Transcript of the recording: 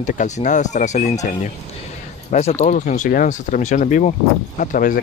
Calcinadas tras el incendio. Gracias a todos los que nos siguieron en esta transmisión en vivo a través de